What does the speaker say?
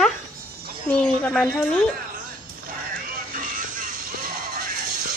นี่มีประมาณเท่านี้